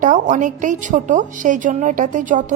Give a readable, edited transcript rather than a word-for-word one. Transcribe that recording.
অনেকটাই ছোট, সেই জন্য এটাতে যত।